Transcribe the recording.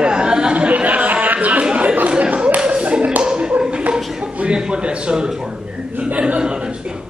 We didn't put that soda part in there. None of that other stuff.